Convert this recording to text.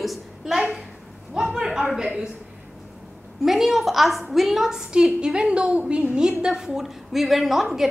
Like, what were our values? Many of us will not steal, even though we need the food, we were not getting.